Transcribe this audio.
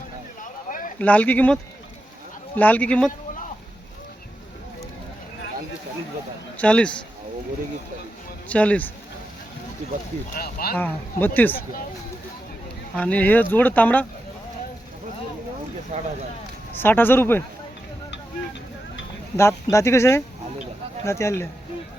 लाल की किंमत? लाल की किंमत? 40. 40. हां, 32. आणि हे जोड तांबडा? 60,000 रुपये. दाती कसे आहे? दाती आले.